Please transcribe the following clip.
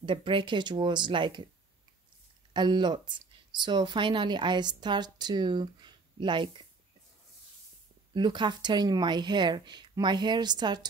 The breakage was like a lot. So finally I start to like look after my hair. My hair start.